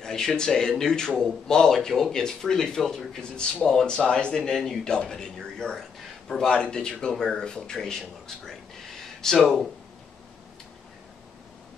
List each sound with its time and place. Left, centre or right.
0.0 s speech: centre
9.2 s speech: centre